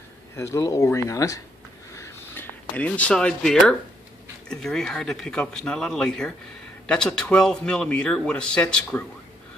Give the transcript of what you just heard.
It has a little O-ring on it. And inside there, it's very hard to pick up, there's not a lot of light here. That's a 12 millimeter with a set screw.